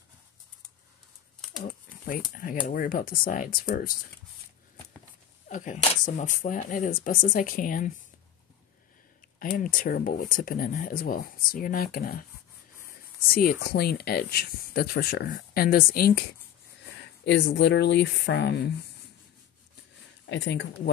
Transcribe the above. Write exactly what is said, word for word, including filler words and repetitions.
Oh, wait, I gotta worry about the sides first. Okay, so I'm gonna flatten it as best as I can. I am terrible with tipping in as well, so you're not gonna see a clean edge, that's for sure. And this ink is literally from, I think,